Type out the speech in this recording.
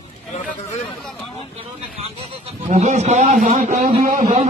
मुकेश कुमार जहाँ कहीं भी हो जल्द।